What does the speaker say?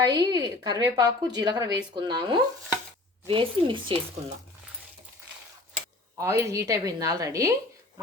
కరివేపాకు, జీలకర్ర వేసుకుందాము. వేసి మిక్స్ చేసుకుందాం. ఆయిల్ హీట్ అయిపోయింది ఆల్రెడీ.